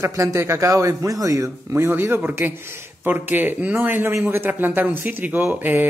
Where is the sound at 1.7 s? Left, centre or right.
Right.